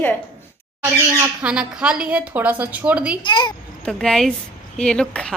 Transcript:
है। और भी यहाँ खाना खा ली है, थोड़ा सा छोड़ दी। तो गाइस ये लोग खा।